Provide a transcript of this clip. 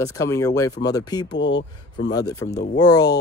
That's coming your way from other people, from the world.